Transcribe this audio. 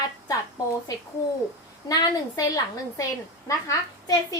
จัดโปรเซ็ตคู่ หน้า 1 เส้นหลัง 1 เส้นนะคะ